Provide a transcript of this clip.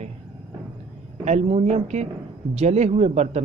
Aluminium के जले हुए बर्तन।